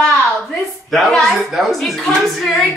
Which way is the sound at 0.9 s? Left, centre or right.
Centre.